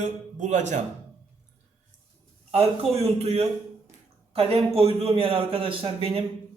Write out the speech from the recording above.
Bulacağım. Arka oyuntuyu kalem koyduğum yer arkadaşlar benim.